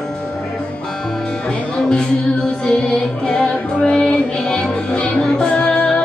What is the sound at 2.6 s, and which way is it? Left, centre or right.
Music, centre.